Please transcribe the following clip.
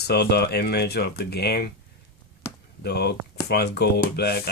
So the image of the game, the front's gold, black.